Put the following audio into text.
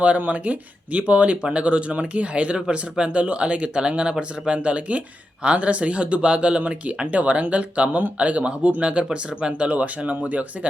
వారం మనకి దీపావళి పండగ రోజున మనకి హైదరాబాద్ పరిసర ప్రాంతాలు అలాగే తెలంగాణ పరిసర ప్రాంతాలకి ఆంధ్ర సరిహద్దు భాగాల్లో మనకి అంటే వరంగల్, ఖమ్మం అలాగే మహబూబ్ నగర్ పరిసర ప్రాంతాల్లో వర్షాలు నమోదు అవకాశం.